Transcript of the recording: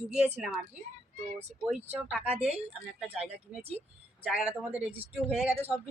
জুগিয়েছিলাম আর কি। তো ওই সব টাকা দিয়েই আমি একটা জায়গা কিনেছি। জায়গাটা তোমাদের রেজিস্ট্রি হয়ে গেছে সব।